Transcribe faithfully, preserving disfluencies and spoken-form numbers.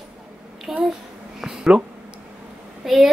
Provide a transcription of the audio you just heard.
כן. לא.